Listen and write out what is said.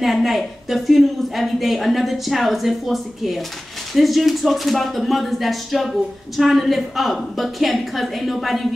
At night, the funerals every day, another child is in foster care. This dream talks about the mothers that struggle, trying to live up, but can't because ain't nobody.